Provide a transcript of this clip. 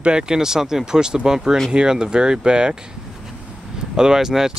Back into something and push the bumper in here on the very back. Otherwise than that,